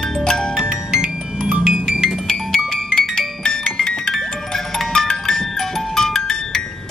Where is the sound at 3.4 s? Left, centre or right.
Left.